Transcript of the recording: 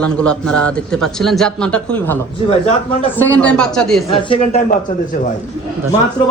গুলো আপনারা দেখতে পাচ্ছিলেন, জাতমানটা খুবই ভালো। জি ভাই, জাতমানটা সেকেন্ড টাইম বাচ্চা দিয়েছে। হ্যাঁ, সেকেন্ড টাইম বাচ্চা দিয়েছে ভাই, মাত্র।